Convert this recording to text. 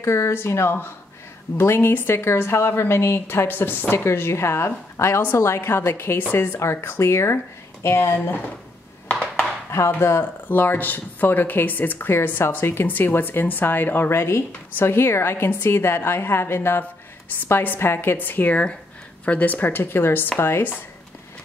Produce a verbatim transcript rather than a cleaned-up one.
You know, blingy stickers, however many types of stickers you have. I also like how the cases are clear and how the large photo case is clear itself, so you can see what's inside already. So here I can see that I have enough spice packets here for this particular spice.